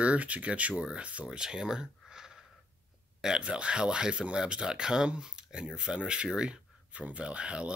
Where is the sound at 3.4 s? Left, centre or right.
Right.